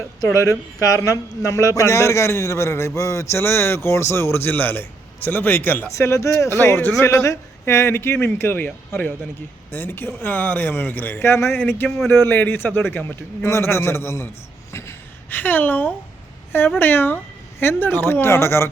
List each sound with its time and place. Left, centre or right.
0.8 s a man's voice: left
5.9 s a man's voice: left
6.6 s speech: left
7.0 s a man's voice: left
14.7 s gasp: left
15.3 s speech: left